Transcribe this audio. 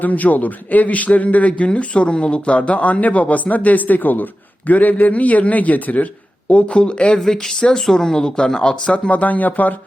Yardımcı olur. Ev işlerinde ve günlük sorumluluklarda anne babasına destek olur. Görevlerini yerine getirir. Okul, ev ve kişisel sorumluluklarını aksatmadan yapar.